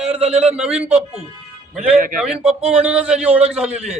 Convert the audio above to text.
तयार झालेला नवीन पप्पू, म्हणजे नवीन पप्पू म्हणूनच याची ओळख झालेली आहे.